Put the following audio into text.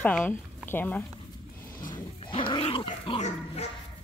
Phone camera.